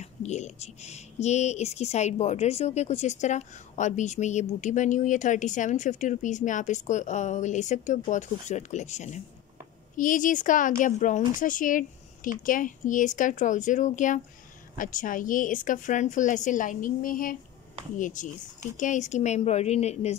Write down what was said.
ये लीजिए, ये इसकी साइड बॉर्डर्स हो गए कुछ इस तरह और बीच में ये बूटी बनी हुई है। 3750 रुपीज़ में आप इसको ले सकते हो, बहुत खूबसूरत कलेक्शन है। ये जी इसका आ गया ब्राउन सा शेड, ठीक है। ये इसका ट्राउज़र हो गया। अच्छा, ये इसका फ्रंट फुल ऐसे लाइनिंग में है ये चीज़, ठीक है। इसकी मैं एम्ब्रॉयडरी।